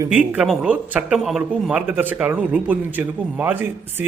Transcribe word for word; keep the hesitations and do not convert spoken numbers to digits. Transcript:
ఈ క్రమంలో చట్టం అమలుకు మార్గదర్శకాలను రూపొందించేందుకు మాజీ.